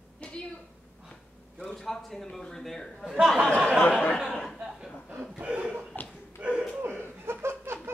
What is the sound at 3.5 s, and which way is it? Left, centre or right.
Speech, left.